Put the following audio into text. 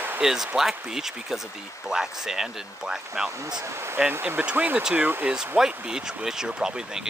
Is Black Beach because of the black sand and black mountains. And in between the two is White Beach, which you're probably thinking